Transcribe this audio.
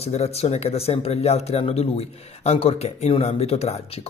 Considerazione che da sempre gli altri hanno di lui, ancorché in un ambito tragico.